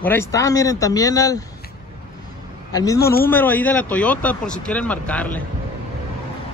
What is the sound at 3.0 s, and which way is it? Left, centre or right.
Speech, left.